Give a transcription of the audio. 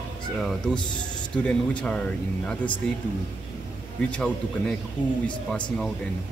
Those students which are in other state to reach out to connect who is passing out and